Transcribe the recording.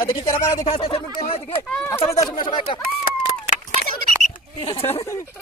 দেখি কেরা পারে, দেখা আজকে মুখ হয় দেখি। আচ্ছা, সবাই একটা।